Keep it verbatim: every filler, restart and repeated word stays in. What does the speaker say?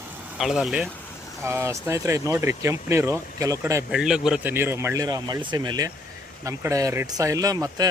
ಹಳ್ಳದಲ್ಲಿ. ಆ, ಸ್ನೇಹಿತರೆ, ಇದು ನೋಡ್ರಿ, ಕೆಂಪು ನೀರು. ಕೆಲವು ಕಡೆ ಬೆಳ್ಳಗೆ ಬರುತ್ತೆ ನೀರು ಮಳ್ಳಿರೋ ಮಳ್ಳು ಸೀಮೆಯಲ್ಲಿ. ನಮ್ಮ ಕಡೆ ರೆಡ್ ಸಾಯಿಲ್ ಮತ್ತು.